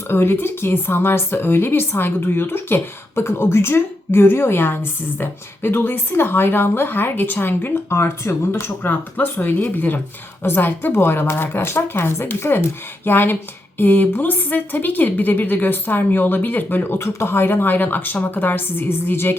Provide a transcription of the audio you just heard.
Öyledir ki insanlar size öyle bir saygı duyuyordur ki bakın o gücü görüyor yani sizde. Ve dolayısıyla hayranlığı her geçen gün artıyor. Bunu da çok rahatlıkla söyleyebilirim. Özellikle bu aralar arkadaşlar kendinize dikkat edin. Yani bunu size tabii ki birebir de göstermiyor olabilir. Böyle oturup da hayran hayran akşama kadar sizi izleyecek.